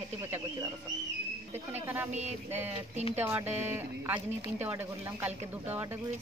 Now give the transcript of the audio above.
হেঁটে প্রচার করছি বারাসাত। দেখুন, এখানে আমি তিনটে ওয়ার্ডে, আজ নিয়ে তিনটে ওয়ার্ডে ঘুরলাম, কালকে দুটো ওয়ার্ডে ঘুরেছি।